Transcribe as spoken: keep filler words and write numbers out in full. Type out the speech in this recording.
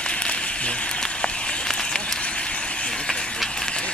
Nee.